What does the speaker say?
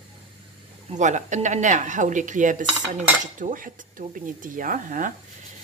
Voilà، النعناع هاوليك اليابس راني وجدتو، حطيتو بين يديا ها.